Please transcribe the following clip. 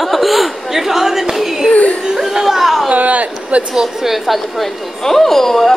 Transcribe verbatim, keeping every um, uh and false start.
You're taller than me. This isn't allowed. Alright, let's walk through and find the parentals. Oh.